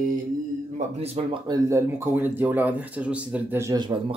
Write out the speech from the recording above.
بالنسبة للمكونات ديالها غادي نحتاجو صدر الدجاج بعد ما.